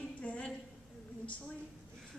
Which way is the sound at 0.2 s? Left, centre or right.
Left.